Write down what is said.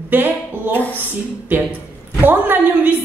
Велосипед. Он на нем везде.